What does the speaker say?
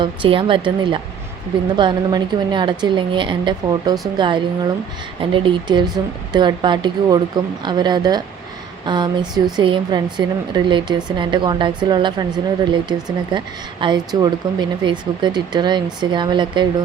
ചെയ്യാൻ പറ്റുന്നില്ല. അപ്പം ഇന്ന് 11 മണിക്ക് മുന്നേ അടച്ചില്ലെങ്കിൽ എന്റെ ഫോട്ടോസും കാര്യങ്ങളും എന്റെ ഡീറ്റെയിൽസും തേർഡ് പാർട്ടിക്ക് കൊടുക്കും. അവരത് മിസ്യൂസ് ചെയ്യും. ഫ്രണ്ട്സിനും റിലേറ്റീവ്സിനും, എന്റെ കോണ്ടാക്ട്സിലുള്ള ഫ്രണ്ട്സിനും റിലേറ്റീവ്സിനൊക്കെ അയച്ചു കൊടുക്കും. പിന്നെ ഫേസ്ബുക്ക്, ട്വിറ്റർ, ഇൻസ്റ്റഗ്രാമിലൊക്കെ ഇടും.